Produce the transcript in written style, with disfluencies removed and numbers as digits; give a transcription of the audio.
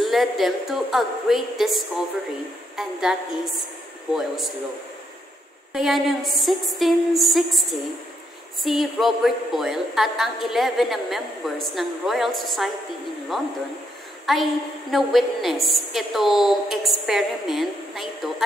Led them to a great discovery, and that is Boyle's Law. Kaya noong 1660, si Robert Boyle at ang 11 na members ng Royal Society in London ay na-witness itong experiment na ito.